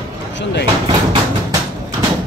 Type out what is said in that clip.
Ошондой.